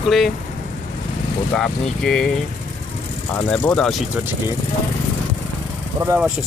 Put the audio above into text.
Potápníky a nebo další cvrčky. Prodavač.